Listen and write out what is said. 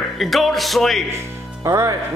And go to sleep. All right.